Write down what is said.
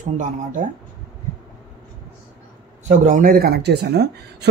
అనమాట. So ground అయితే connect చేశాను. సో.